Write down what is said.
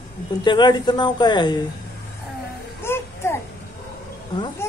पण त्या गाडीचं नाव काय आहे? हा?